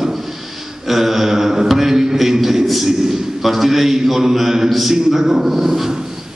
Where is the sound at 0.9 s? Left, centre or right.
Centre.